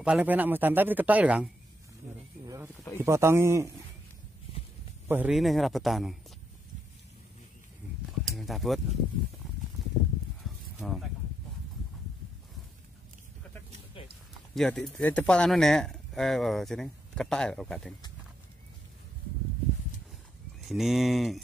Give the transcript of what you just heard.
Paling penak Mas, tapi diketok ya, Kang. Dipotongi perine sing ra betah. Cabut. Oh. Ya, cepat anu nek oh, sini ketok ya, oh, kadang. Ini.